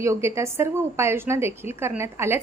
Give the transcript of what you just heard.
योग्य त्या सर्व उपाययोजना देखील करण्यात आल्याचे.